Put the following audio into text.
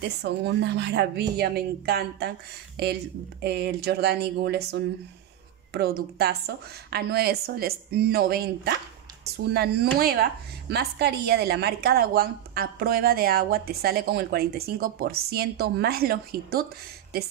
Son una maravilla, me encantan. El Giordani Gold es un productazo a 9 soles 90. Es una nueva mascarilla de la marca Dawan a prueba de agua, te sale con el 45% más longitud. Te